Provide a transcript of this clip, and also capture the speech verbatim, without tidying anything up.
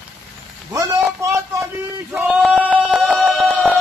बोलो पाताली।